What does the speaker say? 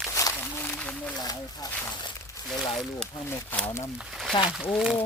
กำลังเห็นหลายๆพระหลายๆรูปทั้งแม่ขาวนำ ค่ะ โอ้